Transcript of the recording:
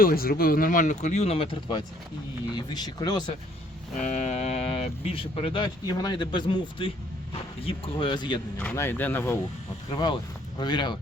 Зробили нормальну колію на 1,20 м. І вищі колеса, більше передач, і вона йде без муфти гібкого з'єднання. Вона йде на валу. Відкривали, провіряли.